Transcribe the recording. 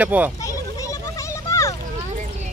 போ.